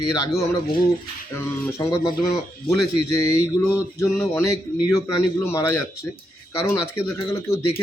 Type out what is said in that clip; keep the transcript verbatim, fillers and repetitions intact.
এর আগেও আমরা বহু উম, সংবাদ মাধ্যমে বলেছি যে এইগুলোর জন্য অনেক নিরীহ প্রাণীগুলো মারা যাচ্ছে। কারণ আজকে দেখা গেল কেউ দেখে।